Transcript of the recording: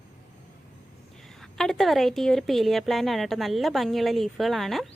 അടുത്ത വെറൈറ്റി ഈ ഒരു പീലിയ പ്ലാന്റ് ആണ് കേട്ടോ. നല്ല ഭംഗിയുള്ള ലീഫുകളാണ്.